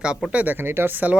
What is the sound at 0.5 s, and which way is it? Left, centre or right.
Speech, right.